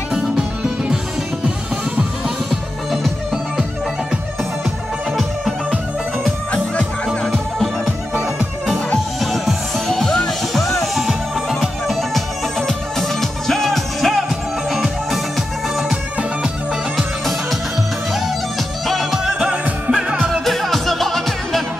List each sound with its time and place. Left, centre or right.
0.1 s music: centre
6.5 s music: centre
7.2 s music: centre
9.2 s music: centre
18.9 s music: centre
20.4 s music: centre